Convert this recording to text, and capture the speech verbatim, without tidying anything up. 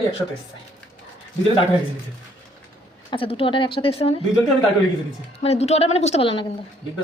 একসাথে এসছে, দুজনে দাঁড় করে রেখেছি নিচে। আচ্ছা, দুটো অর্ডার একসাথে এসেছে মানে? দুইজনকে আমি দাঁড় করে রেখেছি নিচে। মানে দুটো অর্ডার মানে বুঝতে পারলাম না কিন্তু। বিগ।